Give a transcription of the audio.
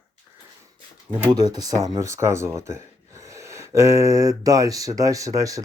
Не буду я те саме розказувати. Дальше, дальше, дальше.